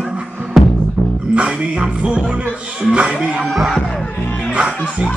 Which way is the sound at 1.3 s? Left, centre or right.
Right.